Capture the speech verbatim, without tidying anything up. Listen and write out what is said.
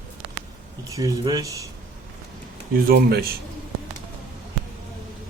iki yüz beş, yüz on beş.